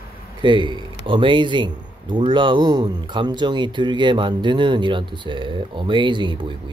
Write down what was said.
오케이. Amazing, 놀라운, 감정이 들게 만드는 이란 뜻의 amazing이 보이고요.